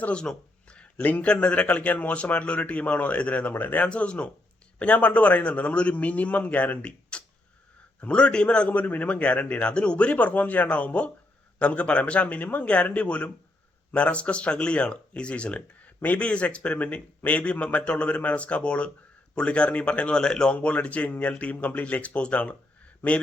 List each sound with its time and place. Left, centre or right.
0.2 s a sound: centre
1.0 s speech: left
1.3 s speech: left
3.8 s speech: left